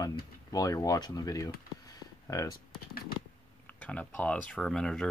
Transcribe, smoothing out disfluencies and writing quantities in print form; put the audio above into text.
While you're watching the video, I just kind of paused for a minute or